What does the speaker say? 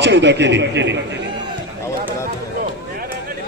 14 के लिए।